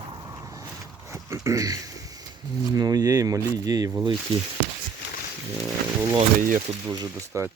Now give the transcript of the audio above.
Ну, є і малі, є і великі. Вологи є тут дуже достатньо.